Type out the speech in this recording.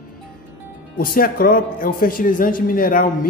O Ceacrop é um fertilizante mineral